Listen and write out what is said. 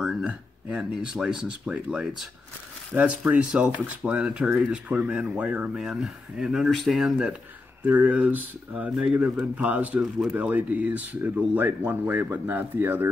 And these license plate lights. That's pretty self-explanatory. Just put them in, wire them in, and understand that there is negative and positive with LEDs. It'll light one way but not the other.